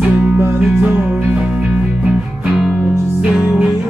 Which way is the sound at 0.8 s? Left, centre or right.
Right.